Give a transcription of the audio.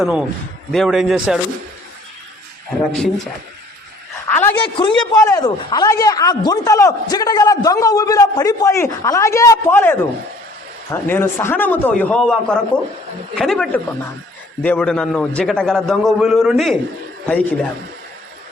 దేవుడు ఏం చేశాడు? రక్షించాడు. అలాగే కృంగిపోలేదు. అలాగే ఆ గుంటలో జిగటగల దొంగ ఊబిలో పడిపోయి అలాగే పోలేదు. నేను సహనముతో యెహోవా కొరకు కనిపెట్టుకున్నాను. దేవుడు నన్ను జిగటగల దొంగ ఊబిలో నుండి పైకి లేవు.